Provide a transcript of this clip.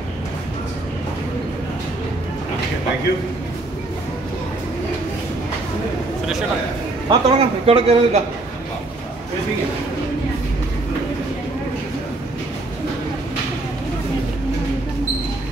Thank you. ആ തുടങ്ങാം, ഇക്കോടെ കയറി നിൽക്കാം.